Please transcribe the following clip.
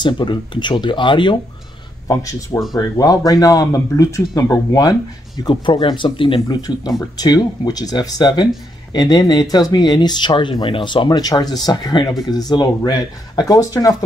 Simple to control the audio. Functions work very well. Right now I'm on Bluetooth number 1. You could program something in Bluetooth number 2, which is F7. And then it tells me it needs charging right now. So I'm going to charge this sucker right now because it's a little red. I can always turn off the